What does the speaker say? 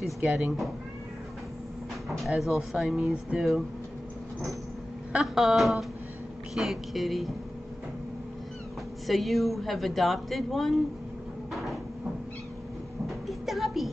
She's getting, as all Siamese do. Haha, cute kitty. So you have adopted one? It's Dobby.